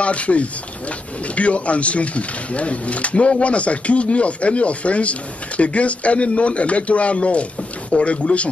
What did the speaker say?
Bad faith, pure and simple. No one has accused me of any offense against any known electoral law or regulation.